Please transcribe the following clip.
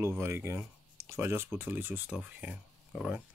Over again. So I just put a little stuff here. All right.